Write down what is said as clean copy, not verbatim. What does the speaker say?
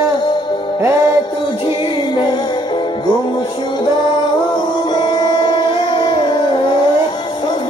है तुझी में गुमशुदा हूँ मैं।